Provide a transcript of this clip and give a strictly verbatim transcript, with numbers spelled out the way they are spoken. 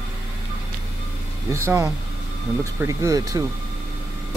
It's on. It looks pretty good too.